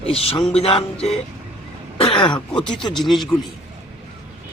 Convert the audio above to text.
এই সংবিধান যে কথিত জিনিসগুলি।